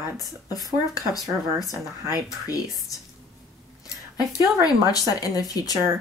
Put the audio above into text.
The Four of Cups reversed and the High Priest. I feel very much that in the future,